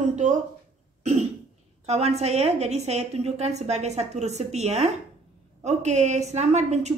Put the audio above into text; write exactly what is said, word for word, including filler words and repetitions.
Untuk kawan saya, jadi saya tunjukkan sebagai satu resepi ya. Okey, selamat mencuba.